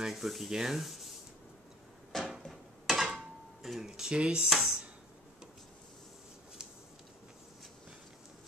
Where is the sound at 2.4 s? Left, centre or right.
Centre.